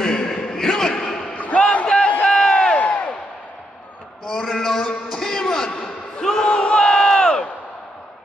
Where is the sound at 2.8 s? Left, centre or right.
Left.